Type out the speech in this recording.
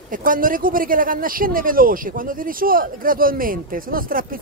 E quando recuperi che la canna scende veloce, quando tiri su gradualmente, se no strappi.